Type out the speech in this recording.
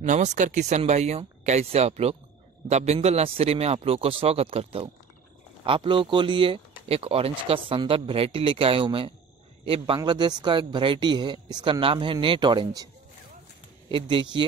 नमस्कार किसान भाइयों, कैसे आप लोग। The Bengal nursery में आप लोगों को स्वागत करता हूँ। आप लोगों को लिए एक ऑरेंज का शानदार वैरायटी लेके आया हूँ मैं। ये बांग्लादेश का एक वैरायटी है, इसका नाम है नेट ऑरेंज। ये देखिए।